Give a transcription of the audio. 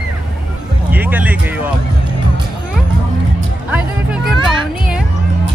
ये क्या लेके आई हो आप? आर्टिफिशियल के ब्राउनी है।